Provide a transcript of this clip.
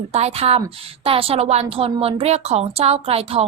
ใต้ถ้ำแต่ชาละวันทนมนต์เรียกของเจ้าไกรทอง